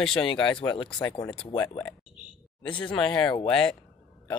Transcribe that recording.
Let me show you guys what it looks like when it's wet wet. This is my hair wet. It